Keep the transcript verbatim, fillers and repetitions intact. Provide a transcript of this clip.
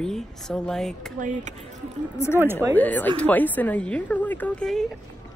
So like, like we're going twice? Like twice in a year? Like, okay.